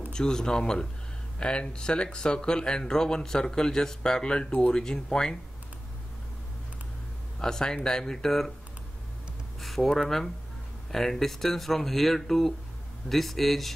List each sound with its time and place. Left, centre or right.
0.1 s speech: centre
7.3 s speech: centre
9.6 s speech: centre